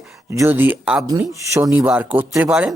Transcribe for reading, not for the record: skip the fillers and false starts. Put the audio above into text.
যদি আপনি শনিবার করতে পারেন।